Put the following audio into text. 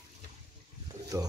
Ito.